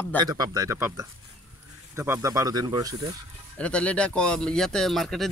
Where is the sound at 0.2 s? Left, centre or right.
Centre.